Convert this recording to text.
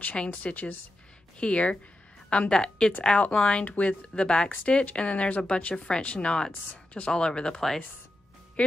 Chain stitches here that it's outlined with the back stitch, and then there's a bunch of French knots just all over the place.